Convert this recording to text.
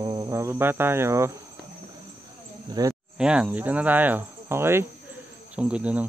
Bababa tayo. Ayan, dito na tayo. Okay? So, ang ganda ng